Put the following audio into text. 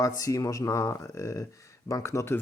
Można banknoty.